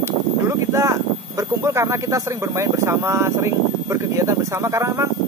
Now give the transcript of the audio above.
Dulu kita berkumpul karena kita sering bermain bersama, sering berkegiatan bersama, karena memang